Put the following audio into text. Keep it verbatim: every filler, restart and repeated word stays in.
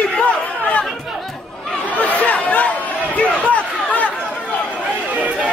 Keep up!